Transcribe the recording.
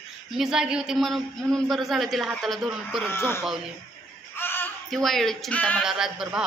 मी जागी होती म्हणून म्हणून बरं झालं, तिला हाताला धरून परत झोपावली. ती वाईट चिंता मला रातभर भाव.